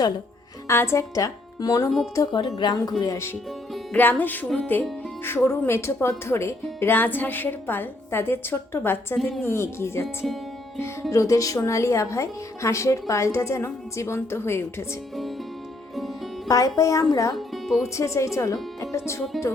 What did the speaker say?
চলো আজ একটা মনোমুগ্ধকর গ্রাম ঘুরে আসি। গ্রামের শুরুতে সরু মেঠো পথ ধরে রাজহাঁসের পাল তাদের ছোট্ট বাচ্চাদের নিয়ে এগিয়ে যাচ্ছে। রোদের সোনালি আভায় হাঁসের পালটা যেন জীবন্ত হয়ে উঠেছে। পায়ে পায়ে আমরা পৌঁছে যাই চলো একটা ছোট্ট।